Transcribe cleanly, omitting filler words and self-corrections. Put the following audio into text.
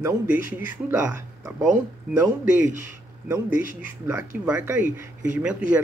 Não deixe de estudar, tá bom? Não deixe. Não deixe de estudar que vai cair. Regimento Geral.